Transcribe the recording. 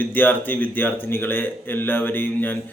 വിദ്യാർത്ഥി വിദ്യാർത്ഥിനികളെ എല്ലാവരെയും ഞാൻ.